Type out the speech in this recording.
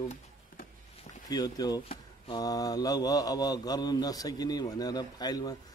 थियो त्यो लगभग अब गर्न नसकिने भनेर फाइलमा।